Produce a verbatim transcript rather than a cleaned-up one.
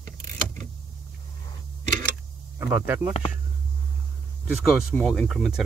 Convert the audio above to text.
About that much. Just go small increments at